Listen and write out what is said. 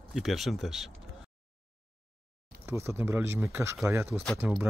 I pierwszym też. Tu ostatnio braliśmy Qashqai'a, tu ostatnio